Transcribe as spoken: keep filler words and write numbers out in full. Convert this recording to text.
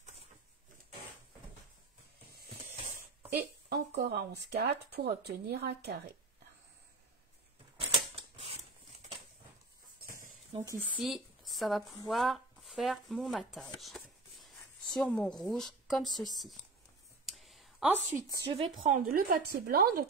Et encore un onze quatre pour obtenir un carré. Donc ici, ça va pouvoir faire mon matage sur mon rouge comme ceci. Ensuite, je vais prendre le papier blanc. Donc